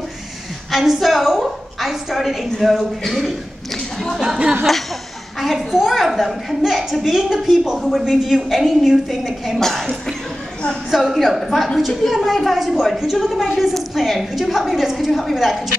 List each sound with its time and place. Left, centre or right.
0.7 s a woman's voice: centre
5.4 s a woman's voice: centre
9.6 s cough: centre
10.9 s a woman's voice: centre